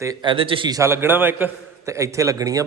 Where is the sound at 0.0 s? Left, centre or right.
Centre.